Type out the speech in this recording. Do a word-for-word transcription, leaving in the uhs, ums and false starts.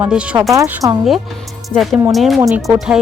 আমাদের সবার সঙ্গে যাতে মনের মণিকোঠায়।